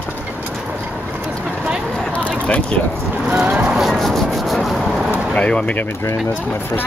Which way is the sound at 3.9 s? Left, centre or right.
Centre.